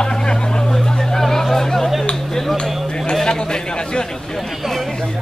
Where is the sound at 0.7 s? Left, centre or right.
Centre.